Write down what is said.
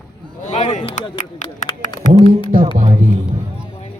অনেকটা বাইরে।